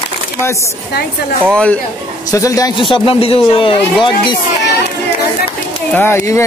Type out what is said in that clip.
Much. Thanks a lot. All special thanks to Shabnam teacher got this event.